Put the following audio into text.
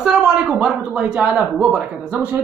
السلام عليكم ورحمة الله تعالى وبركاته. أعزائي.